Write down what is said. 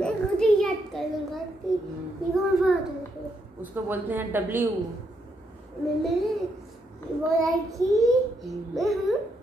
मैं खुद ही याद करूंगा कि ये कौन सा है। उसको बोलते हैं डब्ल्यू। मैंने बोला कि मैं हूँ।